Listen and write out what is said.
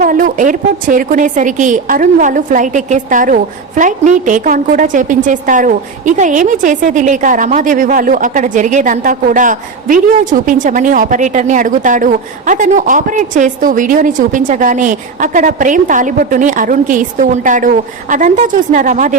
వాళ్ళు ఎయిర్పోర్ట్ చేరుకునేసరికి అరుణ్ వాళ్ళు flight ఎక్కేస్తారు. Flight ని టేక్ ఆన్ కూడా చేపించేస్తారు. ఇక ఏమీ చేసేది లేక రమాదేవి వాళ్ళు అక్కడ జరిగేదంతా కూడా వీడియో చూపించమని ఆపరేటర్ ని అడుగుతాడు. అతను ఆపరేట్ చేస్తూ వీడియోని చూపించగానే అక్కడ ప్రేమ్ తాలిబొట్టుని అరుణ్ కి ఇస్తూ ఉంటాడు. అదంతా చూసిన రమాదేవి.